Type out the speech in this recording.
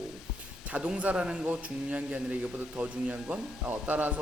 자동사라는 거 중요한 게 아니라 이것보다 더 중요한 건 따라서.